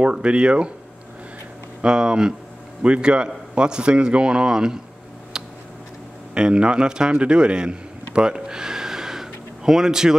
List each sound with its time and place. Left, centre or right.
0.0 s speech: right
1.9 s a man's voice: centre
5.3 s a sound: centre
6.3 s a man's voice: centre